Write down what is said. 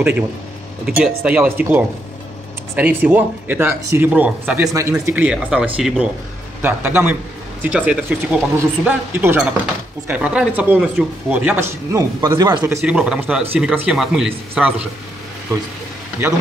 Вот эти вот, где стояло стекло. Скорее всего, это серебро. Соответственно, и на стекле осталось серебро. Так, тогда мы... Сейчас я это все стекло погружу сюда, и тоже она пускай протравится полностью. Вот, я почти, ну, подозреваю, что это серебро, потому что все микросхемы отмылись сразу же. То есть, я думаю,